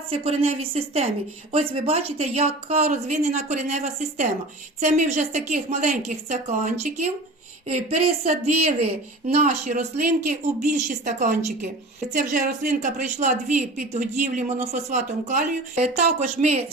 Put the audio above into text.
Кореневій системі. Ось ви бачите, яка розвинена коренева система. Це ми вже з таких маленьких стаканчиків пересадили наші рослинки у більші стаканчики. Це вже рослинка пройшла дві підгодівлі монофосфатом калію. Також ми